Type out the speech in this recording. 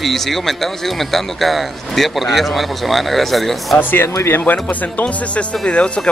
Y sigue aumentando cada día por día, semana por semana, gracias a Dios. Así es, muy bien. Bueno, pues entonces este video, esto que